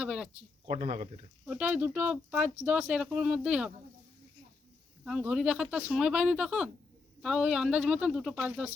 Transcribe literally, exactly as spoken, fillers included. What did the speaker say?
বেরাচ্ছে। কটা নাগাদ এটা? ওটাই দুটো পাঁচ দশ এরকমের মধ্যেই হবে, কারণ ঘড়ি দেখার তো আর সময় পাইনি তখন, তাও ওই আন্দাজ মতন দুটো পাঁচ দশ।